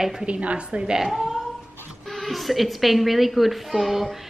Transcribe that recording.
Pretty nicely there. It's been really good for